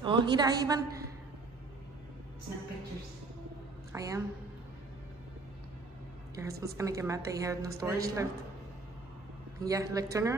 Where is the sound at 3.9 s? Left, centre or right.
Centre.